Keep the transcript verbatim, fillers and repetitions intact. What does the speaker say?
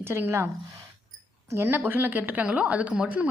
சரிங்களா? என்ன கொஷனில் கேட்டிருக்காங்களோ அதுக்கு மட்டும் நம்ம.